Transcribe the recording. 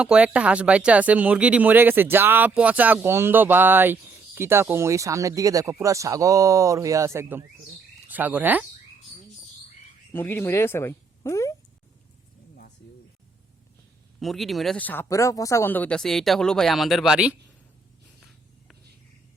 কয়েকটা হাঁস বাচ্চা আছে, মুরগিটি মরে গেছে, যা পচা গন্ধ ভাই, কিতা কমু। এই সামনের দিকে দেখো পুরা সাগর হয়ে আছে, একদম সাগর। হ্যাঁ, মুরগিটি মরে গেছে ভাই, মুরগিটি মরে গেছে, সাপেরও পচা গন্ধ করতেছে। এইটা হলো ভাই আমাদের বাড়ি।